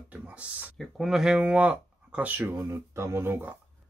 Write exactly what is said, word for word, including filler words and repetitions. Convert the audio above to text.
ってます。で、この辺はカシューを塗ったものが。